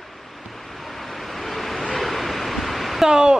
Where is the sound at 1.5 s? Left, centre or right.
Centre.